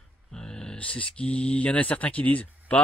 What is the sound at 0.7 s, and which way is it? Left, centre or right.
Speech, left.